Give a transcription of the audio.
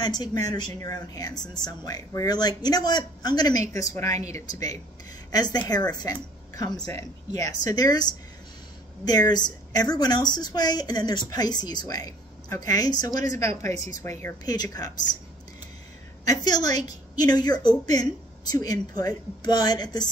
Of take matters in your own hands in some way, where you're like, you know what, I'm going to make this what I need it to be, as the Hierophant comes in. Yeah, so there's everyone else's way, and then there's Pisces' way. Okay, so what is about Pisces' way here? Page of Cups. I feel like, you know, you're open to input, but at the